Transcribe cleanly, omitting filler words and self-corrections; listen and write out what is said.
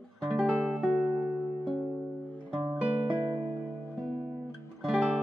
(no speech)